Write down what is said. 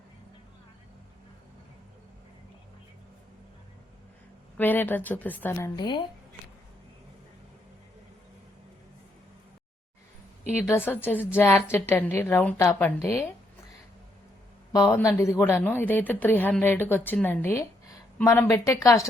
వేరే డ్రెస్ చూపిస్తానండి. ఈ డ్రెస్ వచ్చేసి జార్జెట్ అండి, రౌండ్ టాప్ అండి. బాగుందండి ఇది కూడాను. ఇదైతే 300కి వచ్చిందండి. మనం పెట్టే కాస్ట్.